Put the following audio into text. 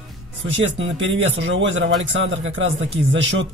Существенный перевес уже Озерова Александр как раз таки за счет.